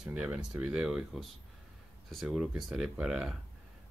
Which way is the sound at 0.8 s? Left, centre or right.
Centre.